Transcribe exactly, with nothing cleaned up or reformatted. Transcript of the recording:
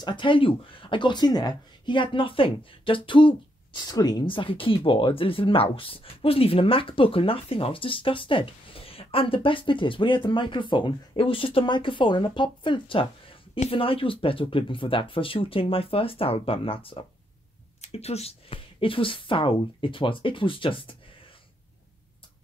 I tell you, I got in there, he had nothing. Just two screens, like a keyboard, a little mouse. It wasn't even a MacBook or nothing. I was disgusted. And the best bit is, when he had the microphone, it was just a microphone and a pop filter. Even I used Presto Clipping for that, for shooting my first album. That's uh, it was, it was foul. It was, it was just.